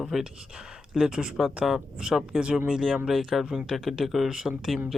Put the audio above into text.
Strawberry, lettuce পাতা সব কিছু মিলিয়ে আমরা এই কার্ভিংটাকে ডেকোরেশন থিম।